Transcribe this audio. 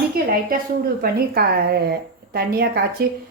லைட்டாக சூடு பண்ணி தண்ணியாக காய்ச்சி.